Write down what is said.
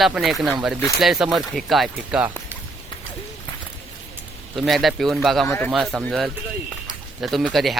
पण एक नंबर. बिसलेरी समोर फिका आहे, फिका. तुम्ही एकदा पिऊन बघा, मग तुम्हाला समजेल. जर तुम्ही कधी.